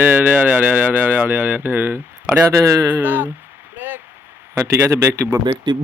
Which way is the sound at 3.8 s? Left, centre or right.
Right.